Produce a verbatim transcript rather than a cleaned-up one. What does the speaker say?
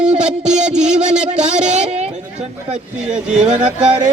പറ്റിയ ജീവനക്കാരെ. പെൻഷൻ പറ്റിയ ജീവനക്കാരെ.